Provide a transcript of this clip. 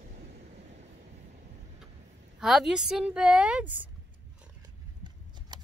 Have you seen birds?